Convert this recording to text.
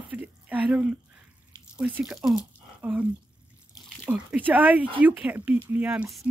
I don't. What's it? Oh, you can't beat me. I'm smart.